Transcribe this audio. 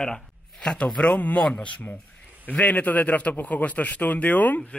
Θα το βρω μόνος μου. Δεν είναι το δέντρο αυτό που έχω εγώ στο στούντιο.